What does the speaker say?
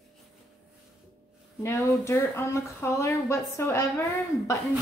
No dirt on the collar whatsoever. Button